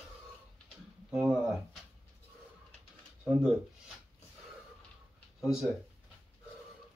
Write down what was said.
서른하나, 서른둘, 서른셋.